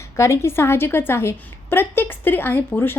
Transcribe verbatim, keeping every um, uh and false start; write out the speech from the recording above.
कारण की साहजिकच आहे, प्रत्येक स्त्री आणि पुरुष.